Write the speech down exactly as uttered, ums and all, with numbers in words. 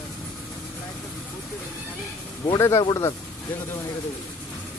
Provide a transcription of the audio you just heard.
বোর্ডে থাক, বোর্ডে থাক। দেখো দেখো, এটা দেখো।